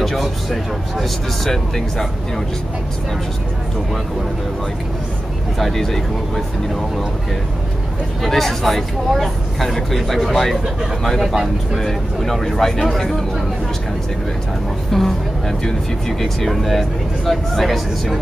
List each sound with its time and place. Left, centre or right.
0.0 s speech: centre
5.6 s speech: centre
8.2 s speech: centre
14.9 s speech: centre